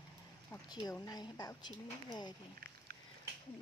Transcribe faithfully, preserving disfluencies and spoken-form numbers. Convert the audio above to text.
Hoặc chiều nay bão chính mới về thì không.